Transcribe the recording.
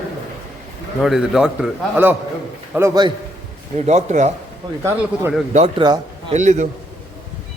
ನೋಡಿ, ಇದು doctor. Hello hello by, ನೀವು ಡಾಕ್ಟ್ರಾ? ಹೋಗಿ, ಕಾರಲ್ಲಿ ಕೂತ್ಕೊಳ್ಳಿ, ಹೋಗಿ. ಡಾಕ್ಟ್ರಾ? ಎಲ್ಲಿದು?